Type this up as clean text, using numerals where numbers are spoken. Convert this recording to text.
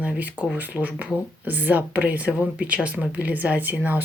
На військову службу за призовом під час мобілізації на